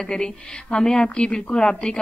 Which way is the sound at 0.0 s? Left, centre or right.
Centre.